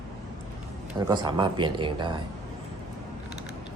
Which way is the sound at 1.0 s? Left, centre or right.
Centre.